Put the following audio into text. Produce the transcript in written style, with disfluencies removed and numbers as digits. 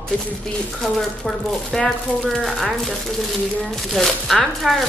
This is the color portable bag holder. I'm definitely gonna be using this because I'm tired of